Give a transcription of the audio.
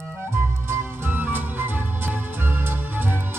(no speech)